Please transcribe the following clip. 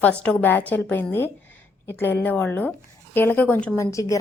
First ఒక batch వెళ్ళిపోయింది. ఇట్లా వెళ్ళేవాళ్ళు. వీళ్ళకి కొంచెం మంచి.